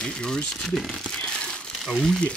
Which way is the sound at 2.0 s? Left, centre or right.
Centre.